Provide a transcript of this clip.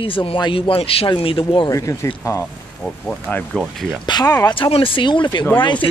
Reason why you won't show me the warrant. You can see part of what I've got here. Part? I want to see all of it. No, why is it